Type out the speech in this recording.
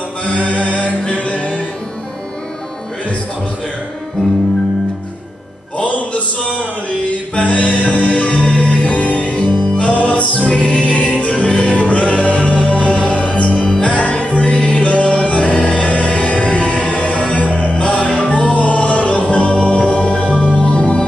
Back, really. There it is, almost there. On the sunny bank of sweet deliverance and freedom land, my immortal home.